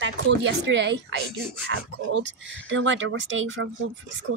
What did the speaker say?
That cold yesterday. I do have cold. No wonder we're staying from home from school.